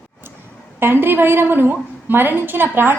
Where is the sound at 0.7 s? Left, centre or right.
Right.